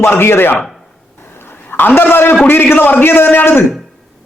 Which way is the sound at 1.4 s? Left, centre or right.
Left.